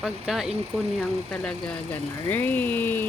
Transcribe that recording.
Pagkain ko niyang talaga ganun.